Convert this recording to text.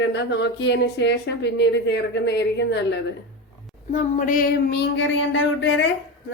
നോക്കിയതിന് ശേഷം പിന്നീട് ചേർക്കുന്നതായിരിക്കും നല്ലത്. നമ്മുടെ മീൻകറി എന്താ കൂട്ടുകാരെ?